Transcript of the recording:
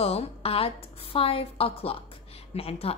Home at 5 o'clock، معناتها.